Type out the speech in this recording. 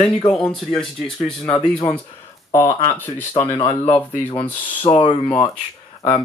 Then you go on to the OCG exclusives. Now these ones are absolutely stunning. I love these ones so much.